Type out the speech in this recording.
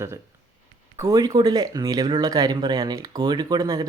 കോഴിക്കോടിലെ നിലവിലുള്ള കാര്യം പറയുകയാണെങ്കിൽ കോഴിക്കോട് നഗരത്തിൽ.